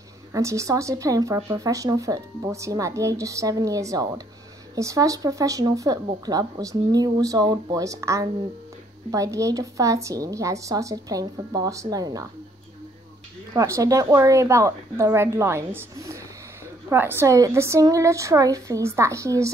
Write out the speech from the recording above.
And he started playing for a professional football team at the age of 7 years old. His first professional football club was Newell's Old Boys, and by the age of 13 he had started playing for Barcelona. Right, so don't worry about the red lines. Right, so the singular trophies that he has